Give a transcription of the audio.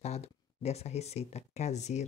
Dessa receita caseira.